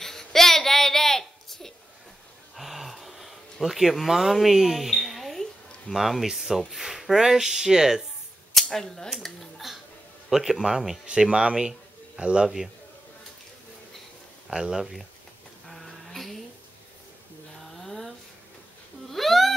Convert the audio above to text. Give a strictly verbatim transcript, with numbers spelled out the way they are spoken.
Look at Mommy. Mommy's so precious. I love you. Look at Mommy. Say, Mommy, I love you. I love you. I love you.